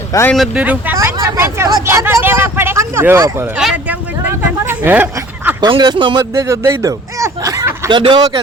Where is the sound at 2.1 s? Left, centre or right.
Right.